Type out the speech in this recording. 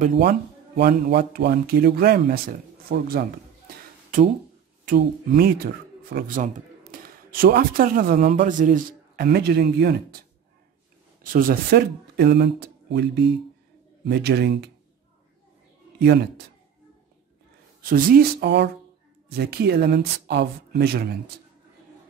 1, 1 what? 1 kilogram مثلا, for example. 2, 2 meter, for example. So after the number there is a measuring unit. So the third element will be measuring unit. So these are the key elements of measurement.